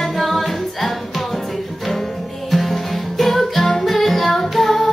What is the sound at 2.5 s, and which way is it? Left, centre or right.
Music, centre.